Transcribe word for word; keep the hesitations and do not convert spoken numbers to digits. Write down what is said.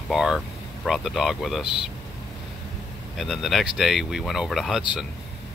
Bar, brought the dog with us. And then the next day we went over to Hudson.